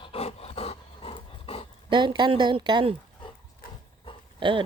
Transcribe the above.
เดินกันเดินกัน เออ